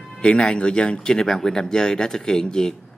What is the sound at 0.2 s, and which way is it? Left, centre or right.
Speech, left.